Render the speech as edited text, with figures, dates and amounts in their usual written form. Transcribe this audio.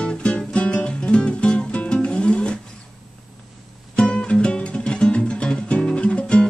(no speech)